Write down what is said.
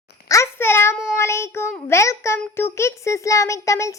அஸ்ஸலாமு அலைக்கும். Welcome to Kids Islamic Tamil.